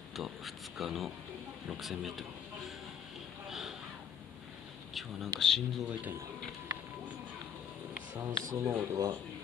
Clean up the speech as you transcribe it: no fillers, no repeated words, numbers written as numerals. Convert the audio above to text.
2日の6000m。今日はなんか心臓が痛いな。酸素濃度は。